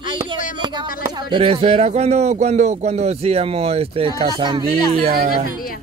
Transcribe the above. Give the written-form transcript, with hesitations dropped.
Ahí podemos contar la historia. Pero eso era cuando hacíamos casandía.